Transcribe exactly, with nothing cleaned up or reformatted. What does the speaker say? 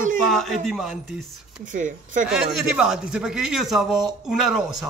Colpa è di Mantis. Sì, fai È, è di Mantis perché io stavo una rosa.